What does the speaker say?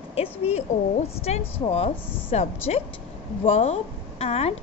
SVO stands for subject, verb and